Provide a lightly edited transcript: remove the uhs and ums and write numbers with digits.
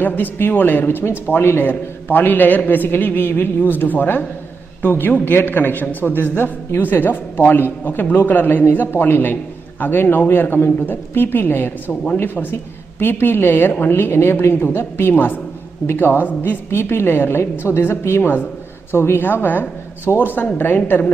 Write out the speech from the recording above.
We have this PO layer, which means poly layer. Poly layer basically we will used for a to give gate connection. So this is the usage of poly. Okay, blue color line is a poly line. Again now we are coming to the PP layer. So only for see PP layer only enabling to the PMOS, because this PP layer light, so this is a PMOS. So we have a source and drain terminal.